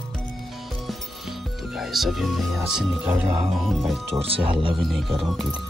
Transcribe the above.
तो गाइस अभी मैं यहाँ से निकल रहा हूँ, मैं जोर से हल्ला भी नहीं कर रहा हूँ क्योंकि।